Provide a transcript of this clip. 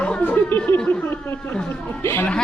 มัน